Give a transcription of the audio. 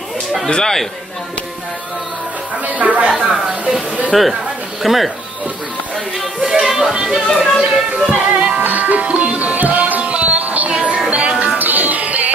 Desire. Here, come here.